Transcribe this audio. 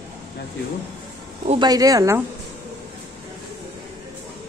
ऊ बाहिरै होला हौ।